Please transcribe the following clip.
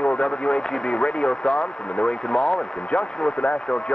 WHEB Radiothon from the Newington Mall in conjunction with the National